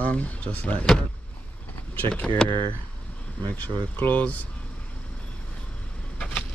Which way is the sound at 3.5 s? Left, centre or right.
Left.